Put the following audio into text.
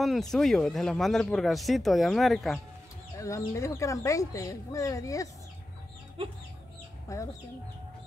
Son suyos, se los manda el pulgarcito de América. Me dijo que eran 20, yo me debe 10. Allá los tiene.